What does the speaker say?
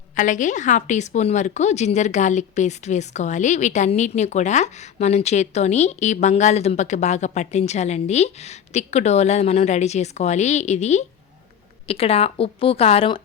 అలాగే half tea spoon వరకు ginger garlic paste వేసుకోవాలి. వీటన్నిటిని కూడా మనం చేత్తోని ఈ బంగాళదుంపకి బాగా పట్టించాలండి. థిక్ డోలా మనం రెడీ చేసుకోవాలి. ఇది ఇక్కడ ఉప్పు కారం.